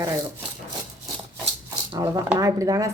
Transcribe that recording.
தயாராகிடும். அவ்வளோதான். நான் இப்படி தாங்க.